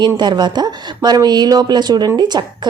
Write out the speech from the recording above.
తర్వాత మనం ఈ లోపల చూడండి చక్కగా.